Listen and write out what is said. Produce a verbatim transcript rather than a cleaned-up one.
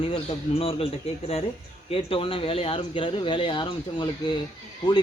முனிவர்கிட்ட முன்னோர்கள்ட்ட கேட்குறாரு. கேட்ட உடனே வேலையை ஆரம்பிக்கிறாரு. வேலையை ஆரம்பித்தவங்களுக்கு கூலி.